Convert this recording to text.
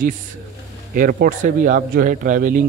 जिस एयरपोर्ट से भी आप जो है ट्रैवलिंग।